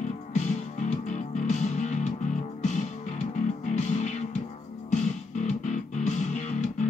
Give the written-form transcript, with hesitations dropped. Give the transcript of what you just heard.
(no speech)